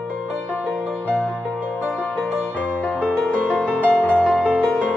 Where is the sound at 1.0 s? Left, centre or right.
Left.